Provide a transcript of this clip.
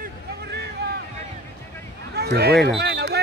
Qué buena.